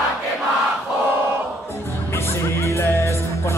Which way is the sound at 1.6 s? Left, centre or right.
Left.